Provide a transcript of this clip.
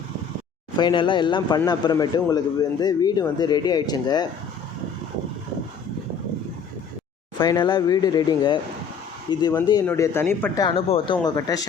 ஃபைனலாக எல்லாம் பண்ண அப்புறமேட்டு உங்களுக்கு வந்து வீடு வந்து ரெடி ஆயிடுச்சுங்க. ஃபைனலாக வீடு ரெடிங்க. இது வந்து என்னுடைய தனிப்பட்ட அனுபவத்தை உங்கள்கிட்ட.